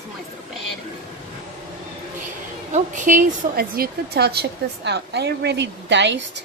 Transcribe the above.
Muestro, espérenme. Okay, so as you could tell, check this out. I already diced.